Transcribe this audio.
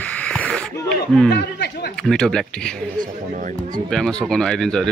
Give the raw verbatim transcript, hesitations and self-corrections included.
मिठो black tea. बिहामा सघाउन आइदिन्छ अरे।